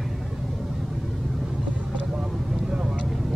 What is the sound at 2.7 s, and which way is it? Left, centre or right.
Vehicle, centre.